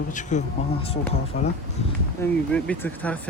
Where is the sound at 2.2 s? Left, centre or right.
Centre.